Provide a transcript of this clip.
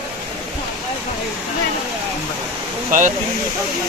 3.5।